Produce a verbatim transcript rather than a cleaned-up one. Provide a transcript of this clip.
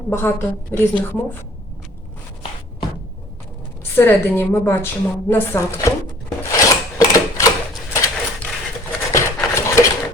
Багато різних мов. Всередині ми бачимо насадку.